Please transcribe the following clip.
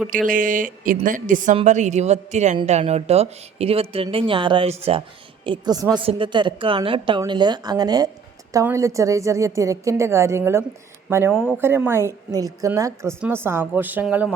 കുട്ടികളെ, ഇന്ന് ഡിസംബർ 22 ആണ് കേട്ടോ. 22 ഞായറാഴ്ച. ഈ ക്രിസ്മസിന്റെ തിരക്കാണ് ടൗണിൽ. അങ്ങനെ ടൗണിലെ ചെറിയ ചെറിയ തിരക്കിന്റെ കാര്യങ്ങളും മനോഹരമായി നിൽക്കുന്ന ക്രിസ്മസ് ആഘോഷങ്ങളും.